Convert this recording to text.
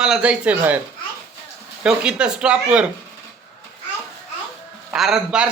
मला जायचंय बाहेर. हो की तर स्टॉपवर. अरे बार.